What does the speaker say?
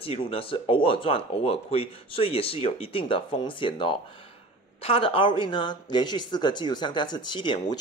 记录呢是偶尔赚偶尔亏，所以也是有一定的风险的哦。它的 ROE 呢，连续4个季度相加是7.59。